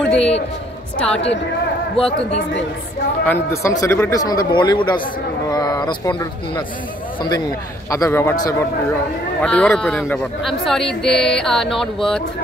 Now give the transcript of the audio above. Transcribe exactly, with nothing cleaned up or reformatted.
They started work on these bills. And some celebrities from the Bollywood has uh, responded in something other way. What's about your, what your opinion about that? I'm sorry, they are not worth.